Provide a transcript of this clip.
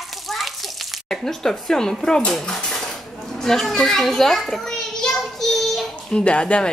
Хватит. Так, ну что, все, мы пробуем наш вкусный завтрак. Вилки. Да, давай.